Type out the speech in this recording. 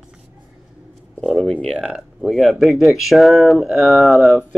What do we got? We got Big Dick Sherm out of